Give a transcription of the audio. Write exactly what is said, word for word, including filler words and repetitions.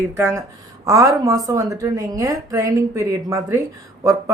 இருக்காங்க. ஆறு மாதம் வந்துட்டு நீங்கள் ட்ரைனிங் பீரியட் மாதிரி ஒர்க்.